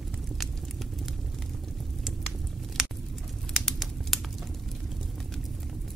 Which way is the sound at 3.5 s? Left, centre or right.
Centre.